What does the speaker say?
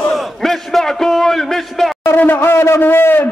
مش معقول، مش معقول. العالم وين؟